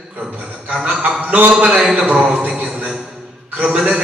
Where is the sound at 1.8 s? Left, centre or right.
Centre.